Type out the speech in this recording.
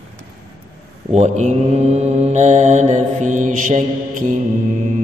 وإنا لفي شك.